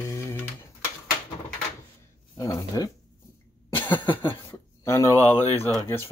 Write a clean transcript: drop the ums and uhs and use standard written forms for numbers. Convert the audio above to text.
Oh, yep. I know a lot of these, I guess.